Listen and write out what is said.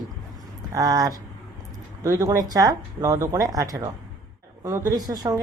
আর 2 দুগুণে 4, 9 দুগুণে 18। 29-এর সঙ্গে।